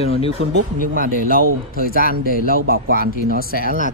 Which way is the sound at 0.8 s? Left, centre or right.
Right.